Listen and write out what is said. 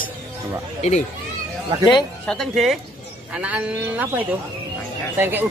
Coba. Ini. D, shooting D. Anakan apa itu? Tengke.